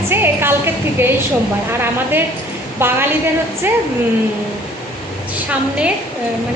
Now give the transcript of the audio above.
কালকের থেকে এই সোমবার। আর আমাদের বাঙালিদের হচ্ছে সামনে মানে।